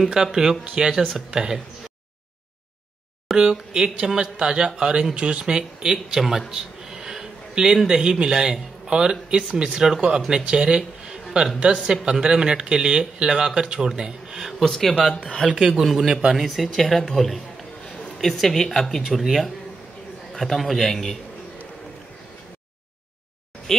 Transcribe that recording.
का प्रयोग किया जा सकता है। प्रयोग 1 चम्मच ताज़ा ऑरेंज जूस में 1 चम्मच प्लेन दही मिलाएं और इस मिश्रण को अपने चेहरे पर 10 से 15 मिनट के लिए लगाकर छोड़ दें। उसके बाद हल्के गुनगुने पानी से चेहरा धो लें। इससे भी आपकी झुर्रियाँ ख़त्म हो जाएंगी।